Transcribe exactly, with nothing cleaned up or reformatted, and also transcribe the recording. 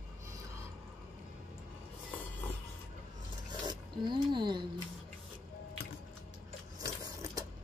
Mm.